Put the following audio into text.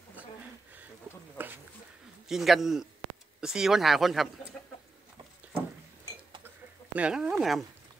กินกันสี่คนห้าคนครับ เนื้องามงาม